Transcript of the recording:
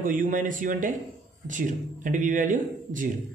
You minus you అంటే 0, అంటే వి value 0.